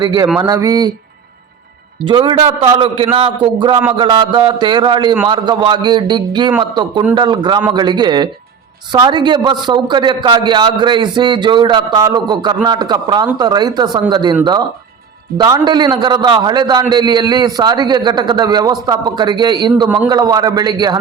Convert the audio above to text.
ಮನವಿ. ಜೋಯಿಡಾ ತಾಲೂಕಿನ ಕುಗ್ರಾಮಗಳಾದ ತೇರಾಳಿ ಮಾರ್ಗವಾಗಿ ಡಿಗ್ಗಿ ಮತ್ತು ಕುಂಡಲ್ ಗ್ರಾಮಗಳಿಗೆ ಸಾರಿಗೆ ಬಸ್ ಸೌಕರ್ಯಕ್ಕಾಗಿ ಆಗ್ರಹಿಸಿ ಜೋಯಿಡಾ ತಾಲೂಕು ಕರ್ನಾಟಕ ಪ್ರಾಂತ ರೈತ ಸಂಘದಿಂದ ದಾಂಡೇಲಿ ನಗರದ ಹಳೆ ದಾಂಡೇಲಿಯಲ್ಲಿ ಸಾರಿಗೆ ಘಟಕದ ವ್ಯವಸ್ಥಾಪಕರಿಗೆ ಇಂದು ಮಂಗಳವಾರ ಬೆಳಿಗ್ಗೆ.